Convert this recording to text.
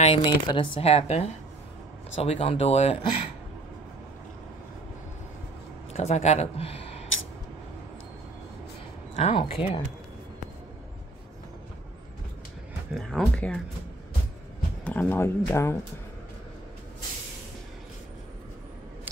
I ain't mean for this to happen. So we gonna do it. Because I gotta, I don't care. I don't care. I know you don't.